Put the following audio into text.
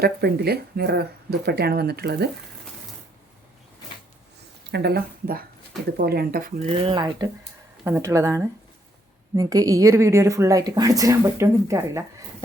പ്രിൻറ്റിൽ mirror ദുപ്പട്ടയാണ് വന്നിട്ടുള്ളത്. കണ്ടല്ലോ, ഇതാ ഇതുപോലെയാണ് കേട്ടോ ഫുള്ളായിട്ട് വന്നിട്ടുള്ളതാണ്. നിങ്ങൾക്ക് ഈ ഒരു വീഡിയോയിൽ ഫുള്ളായിട്ട് കാണിച്ചു തരാൻ പറ്റുമെന്ന് എനിക്കറിയില്ല.